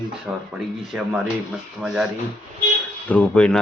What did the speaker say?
સવાર પડી ગઈ છે અમારી મસ્ત મજાની. ધ્રુવભાઈના.